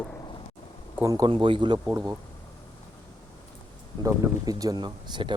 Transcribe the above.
কোন কোন বইগুলো পড়ব ডব্লিউবিপির জন্য সেটা।